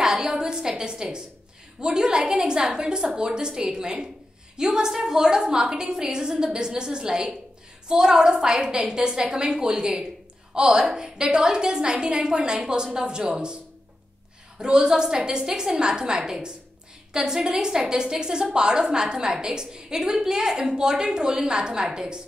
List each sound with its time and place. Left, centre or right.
0.0 s a sound: centre
1.8 s a woman's voice: right
14.6 s a woman's voice: centre